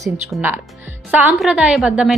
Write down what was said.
దర్శించుకున్నారు. సాంప్రదాయబద్ధమైన.